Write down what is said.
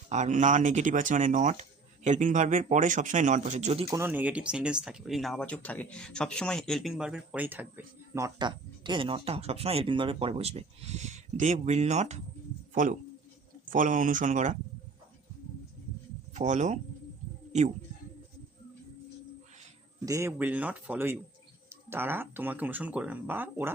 আর না নেগেটিভ আছে মানে not. Helping ভার্বের পরে সবসময় নট বসে। যদি কোনো নেগেটিভ সেন্টেন্স থাকে, যদি নাবাচক থাকে, সবসময় হেল্পিং ভার্বের পরেই থাকবে নটটা, ঠিক আছে? নটটা সবসময় হেল্পিং ভার্বের পরে বসবে। They will not follow, follow অনুসরণ করা, follow you. They will not follow you, তারা তোমাকে অনুসরণ করবে না বা ওরা।